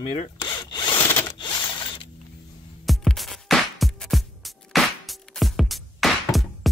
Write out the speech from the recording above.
Meter.